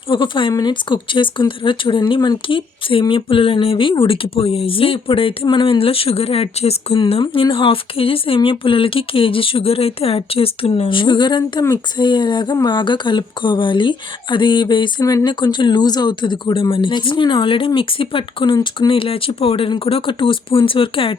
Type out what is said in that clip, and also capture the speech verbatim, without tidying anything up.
ఒక five minutes cook చేసుకున్న తర్వాత చూడండి, మనకి సేమియా పుల్లలు అనేవి ఉడికిపోయాయి. ఇప్పుడైతే మనం ఇందులో షుగర్ యాడ్ చేసుకుందాం. నేను హాఫ్ కేజీ సేమియా పుల్లలకి కేజీ షుగర్ అయితే యాడ్ చేస్తున్నాను. షుగర్ అంతా మిక్స్ అయ్యేలాగా బాగా కలుపుకోవాలి. అది వేసిన వెంటనే కొంచెం లూజ్ అవుతుంది కూడా మనకి. నెక్స్ట్ నేను ఆల్రెడీ మిక్సీ పట్టుకుని ఉంచుకున్న ఇలాచీ పౌడర్ని కూడా ఒక టూ స్పూన్స్ వరకు యాడ్.